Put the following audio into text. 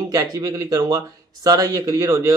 कैची पे क्लिक करूंगा, सारा ये क्लियर हो जाएगा।